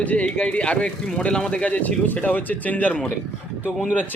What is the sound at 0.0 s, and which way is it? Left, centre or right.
Speech, left.